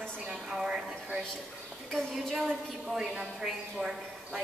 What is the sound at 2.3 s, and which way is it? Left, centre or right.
A woman's voice, centre.